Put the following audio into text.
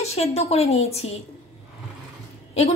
সেদ্ধ করে নিয়েছি। এগুলো।